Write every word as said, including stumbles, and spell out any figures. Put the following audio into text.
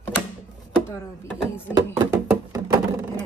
Thought it would be easy. And